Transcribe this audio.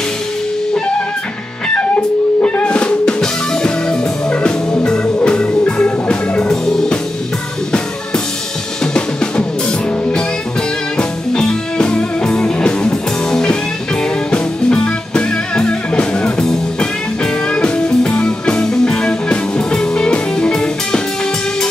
(no speech)